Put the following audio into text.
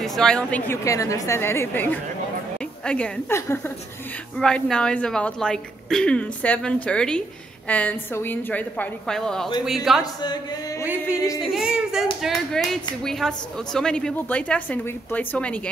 So I don't think you can understand anything. Again, right now is about like 7:30, and so we enjoyed the party quite a lot. We finished the games and they're great. We had so many people play test and we played so many games.